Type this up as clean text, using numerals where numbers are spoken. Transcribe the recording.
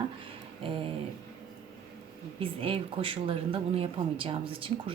Biz ev koşullarında bunu yapamayacağımız için.